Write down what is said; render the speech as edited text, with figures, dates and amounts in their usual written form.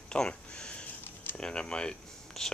Tell me. And I might.